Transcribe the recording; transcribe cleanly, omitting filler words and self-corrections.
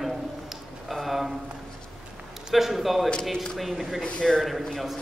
Especially with all the cage clean, the cricket care, and everything else.